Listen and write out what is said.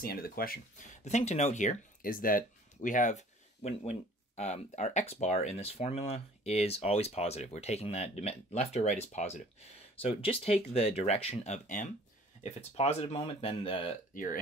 The end of the question. The thing to note here is that we have, when our x bar in this formula is always positive. We're taking that left or right is positive. So just take the direction of m. If it's a positive moment, then your